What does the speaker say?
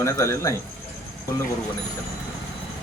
होण्यात आलेलं नाही. बोलणं बरोबर नाही.